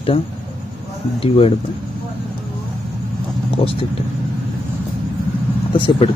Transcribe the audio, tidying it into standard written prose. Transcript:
Divide by cos theta. आता separate.